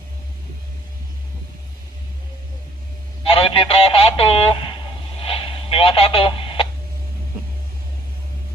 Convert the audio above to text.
Karo Citra 1 51.